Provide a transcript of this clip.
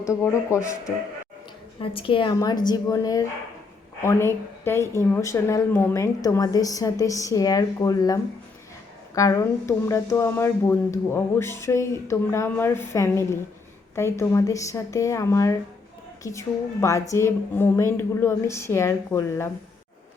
বড় কষ্ট। আজকে আমার জীবনের অনেকটাই ইমোশনাল মোমেন্ট তোমাদের সাথে শেয়ার করলাম, কারণ তোমরা তো আমার বন্ধু, অবশ্যই তোমরা আমার ফ্যামিলি, তাই তোমাদের সাথে আমার কিছু বাজে মোমেন্টগুলো আমি শেয়ার করলাম।